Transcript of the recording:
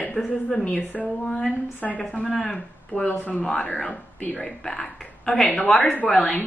This is the miso one, so I guess I'm gonna boil some water. I'll be right back. Okay, the water's boiling.